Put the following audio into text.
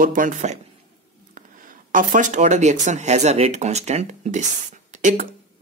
4.5, a first order reaction has a rate constant this. एक